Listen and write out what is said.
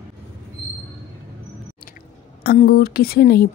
अंगूर किसे नहीं।